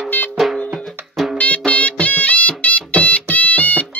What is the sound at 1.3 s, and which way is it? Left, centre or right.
Music, left.